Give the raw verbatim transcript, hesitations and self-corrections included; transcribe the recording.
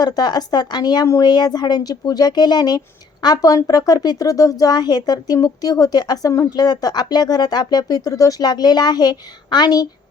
करता असतात आणि यामुळे या झाडांची पूजा केल्याने आपण प्रखर पितृदोष जो आहे तर ती मुक्ती होते असं म्हटलं जातं. आपल्या घरात आपल्या पितृदोष लागलेला आहे आणि.